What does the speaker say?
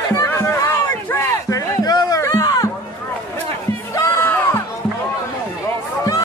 Power trip! Stay together! Stop! Stop!